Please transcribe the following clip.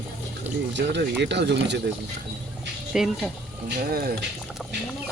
খালি এই জায়গাটার এটাও জমেছে দেখুন। তেলটা। হ্যাঁ।